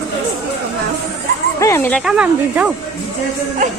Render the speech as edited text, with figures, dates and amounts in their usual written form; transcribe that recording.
खै हामीलाई कहाँ माम दिन्छ हौ?